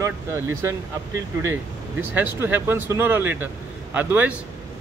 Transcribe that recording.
Not listen up till today. This has to happen sooner or later. Otherwise,